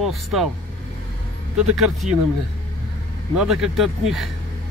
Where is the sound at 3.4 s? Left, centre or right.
Centre.